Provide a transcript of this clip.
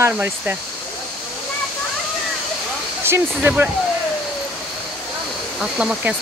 Marmaris'te. Şimdi size atlamak yasak.